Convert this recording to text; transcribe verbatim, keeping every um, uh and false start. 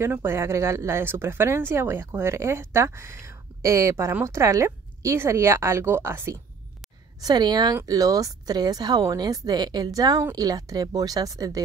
Puede agregar la de su preferencia. Voy a escoger esta eh, para mostrarle y sería algo así. Serían los tres jabones de el Dawn y las tres bolsas de.